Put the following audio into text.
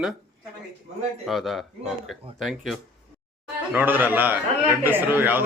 ಹೌದಾ? Okay, thank you. ನೋಡಿದ್ರಲ್ಲ, ಗಂಡಸರು ಯಾವ.